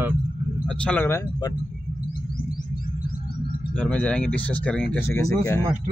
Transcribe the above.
अच्छा लग रहा है, बट घर में जाएंगे, डिस्कस करेंगे कैसे कैसे क्या है।